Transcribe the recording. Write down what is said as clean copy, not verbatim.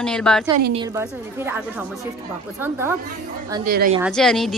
Nail बार थियो, अनि nail बार चाहिँ अहिले फेरि अर्को ठाउँमा सिफ्ट भएको छ नि त। अनि त्यही भएर यहाँ चाहिँ अनि।